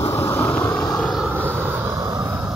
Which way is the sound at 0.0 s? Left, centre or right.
Left.